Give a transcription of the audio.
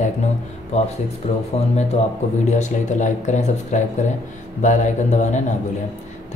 Tecno Pop 6 Pro phone में। तो आपको वीडियो अच्छी लगी तो लाइक करें, सब्सक्राइब करें, बेल आइकन दबाना ना भूलें।